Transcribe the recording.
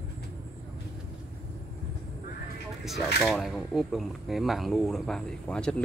Cái sẹo to này còn úp được một cái mảng lu nữa vào thì quá chất lượng.